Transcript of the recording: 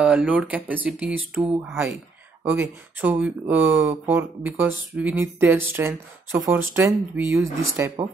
load capacity is too high. Okay, so for because we need their strength, so for strength we use this type of.